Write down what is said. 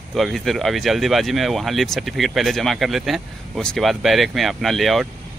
तो अभी जल्दीबाजी में वहाँ लीव सर्टिफिकेट पहले जमा कर लेते हैं, उसके बाद बैरक में अपना लेआउट।